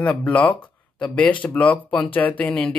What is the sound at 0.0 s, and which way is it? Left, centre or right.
Speech, centre.